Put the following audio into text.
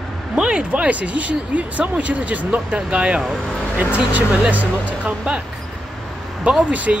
My advice is someone should have just knocked that guy out and teach him a lesson not to come back. But obviously,